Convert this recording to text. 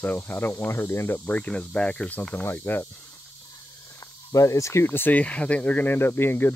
So I don't want her to end up breaking his back or something like that. But it's cute to see. I think they're going to end up being good.